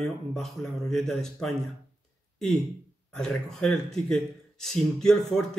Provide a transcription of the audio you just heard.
Bajo la glorieta de España y, al recoger el ticket, sintió el fuerte